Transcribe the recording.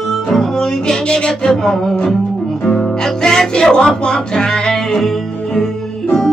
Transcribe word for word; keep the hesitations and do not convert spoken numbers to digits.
You can give it to me. I said you one more time.